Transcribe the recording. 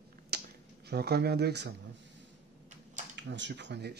Je suis encore merdé avec ça, moi. On supprenait.